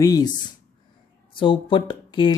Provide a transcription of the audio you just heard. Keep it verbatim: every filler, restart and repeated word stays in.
वीस चौपट केले.